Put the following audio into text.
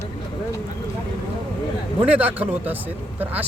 गुन्हे दाखल होत असेल तर.